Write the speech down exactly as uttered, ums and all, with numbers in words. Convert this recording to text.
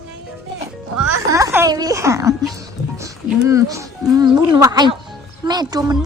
ว้ายพี่หาม อืมอืมวุ่นวาย แม่จูมัน